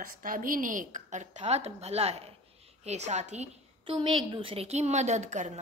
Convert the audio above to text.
रास्ता भी नेक अर्थात भला है। हे साथी, तुम एक दूसरे की मदद करना।